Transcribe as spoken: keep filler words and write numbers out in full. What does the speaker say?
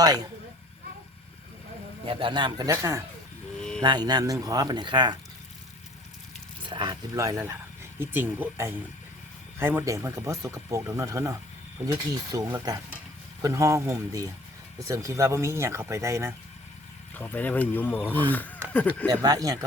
อย อย่าเอาน้ำกันนะค่ะ ล้างอีกน้ำหนึ่งพอไปเนี่ยค่ะ สะอาดเรียบร้อยแล้วล่ะที่จริงพวกไอ้ ไข่มดแดงเพิ่นกับบ่สกปรกดอกเนาะเธอเนาะเพิ่นอยู่ที่สูงแล้วกัน เพิ่นห่อห่มดีเสริมคิดว่าบ่มีอีหยังเข้าไปได้นะ เข้าไปได้เพิ่นยุ่มหมอ อืม แบบว่าอีหยังก็